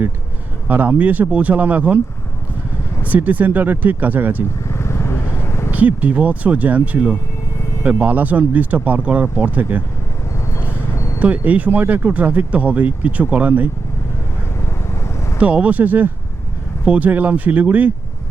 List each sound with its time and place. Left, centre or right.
0.7 s speech: centre
3.0 s speech: centre
4.7 s vehicle: left
5.7 s speech: centre
10.6 s vehicle: left
11.2 s speech: centre
15.4 s speech: centre